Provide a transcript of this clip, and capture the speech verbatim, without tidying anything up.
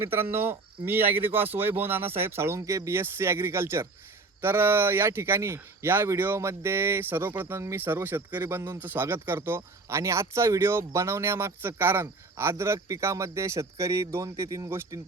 मित्रांनो, मी ॲग्रिकॉस वैभव Nanasaheb Salunke, B S C agriculture. तर अ, या ठिकाणी या व्हिडिओमध्ये सर्वप्रथम मी सर्व शेतकरी बंधूंचं स्वागत करतो आणि आजचा व्हिडिओ बनवण्यामागचं कारण, अद्रक पिकामध्ये शेतकरी दोन ते तीन गोष्टी.